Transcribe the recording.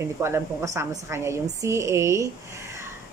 Hindi ko alam kung kasama sa kanya yung CA.